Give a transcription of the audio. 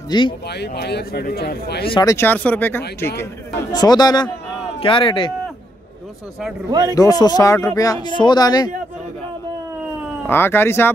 जी 450 रुपये का, ठीक है। 100 दाना क्या रेट है? 260 रुपया 100 दाने। हाँ कारी साहब।